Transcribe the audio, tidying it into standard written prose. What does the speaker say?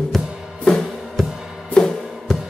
(no speech)